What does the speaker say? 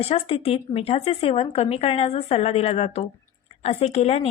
अशा स्थितीत मिठाचे सेवन कमी करण्याचा सल्ला दिला जातो. असे केल्याने.